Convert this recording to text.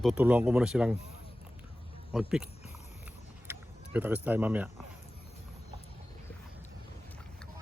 Tutulungan ko muna silang mag-pick. Kita-kits tayo mamaya.